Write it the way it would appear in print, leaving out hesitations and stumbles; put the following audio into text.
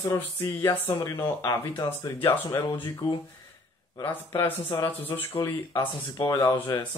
Nosorožci, ja som Rino a vítam vás pri ďalšom RLGku. Práve som sa vrátil zo školy a som si povedal, že som